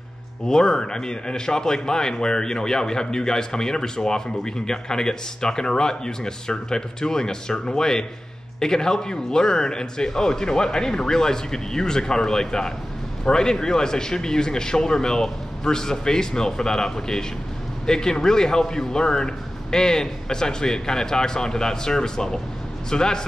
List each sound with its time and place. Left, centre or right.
0.5 s a man's voice: centre